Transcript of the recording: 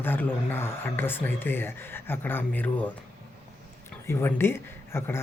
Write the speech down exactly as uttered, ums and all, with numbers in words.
ఆధార్లో ఉన్న అడ్రస్ని అయితే అక్కడ మీరు ఇవ్వండి. అక్కడ.